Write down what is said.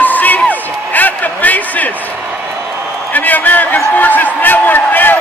Seats at the bases. And the American Forces Network, they are